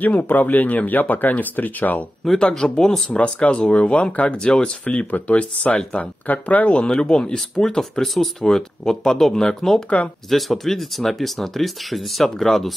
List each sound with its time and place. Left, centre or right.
0.0 s speech: left
2.6 s speech: centre
3.1 s speech: left; by 12.7 s centre